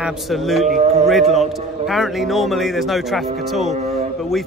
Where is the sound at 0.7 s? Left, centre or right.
Centre.